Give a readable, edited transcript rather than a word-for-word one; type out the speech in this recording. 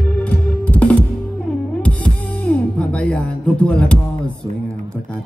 ผ่านไปอย่างครบถ้วนแล้วก็สวยงามประการ